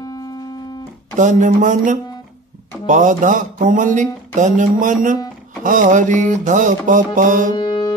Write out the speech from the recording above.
तन मन पाधा कोमल नी, तन मन हारी ध प प।